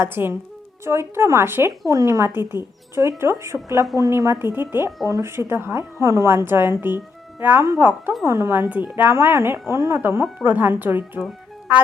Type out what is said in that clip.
আছেন। চৈত্র মাসের পূর্ণিমা তিথি, চৈত্র শুক্লা পূর্ণিমা তিথিতে অনুষ্ঠিত হয় হনুমান জয়ন্তী। রাম ভক্ত হনুমানজি রামায়ণের অন্যতম প্রধান চরিত্র।